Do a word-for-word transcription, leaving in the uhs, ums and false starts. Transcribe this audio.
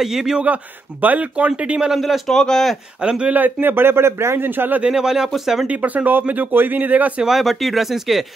ये भी होगा। बल्क क्वांटिटी में अल्हम्दुलिल्लाह स्टॉक आया है अल्हम्दुलिल्लाह। इतने बड़े बड़े ब्रांड्स इंशाल्लाह देने वाले हैं आपको seventy percent of में, जो कोई भी नहीं देगा सिवाय भट्टी ड्रेसिंग्स के।